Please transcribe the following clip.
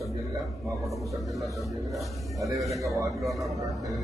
సభ్యులుగా, మా కుటుంబ సభ్యులుగా, అదేవిధంగా వార్డులో ఉన్నటువంటి.